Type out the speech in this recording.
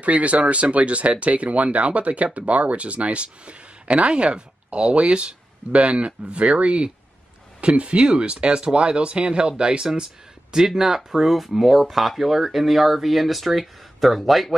Previous owners simply just had taken one down, but they kept the bar, which is nice. And I have always been very confused as to why those handheld Dysons did not prove more popular in the RV industry. They're lightweight.